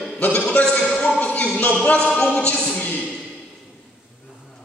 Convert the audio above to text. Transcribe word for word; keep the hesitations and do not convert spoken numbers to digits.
На депутатський корпус і на вас в тому числі.